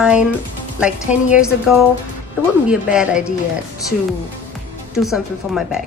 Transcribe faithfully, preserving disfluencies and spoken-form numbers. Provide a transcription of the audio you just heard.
Like ten years ago, it wouldn't be a bad idea to do something for my back.